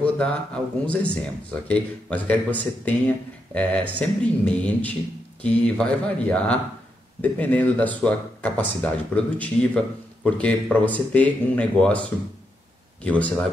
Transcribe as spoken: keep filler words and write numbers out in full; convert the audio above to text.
Vou dar alguns exemplos, ok? Mas eu quero que você tenha é, sempre em mente que vai variar dependendo da sua capacidade produtiva, porque para você ter um negócio que você vai